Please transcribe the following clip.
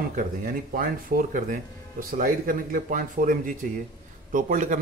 कर दें, यानी 0.4 कर दें, तो स्लाइड करने के लिए 0.4 mg चाहिए, टोपल्ड करने।